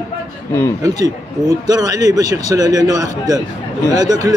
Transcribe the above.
فهمتي، واضطر عليه باش يغسلها لأنه خدام. هذاك.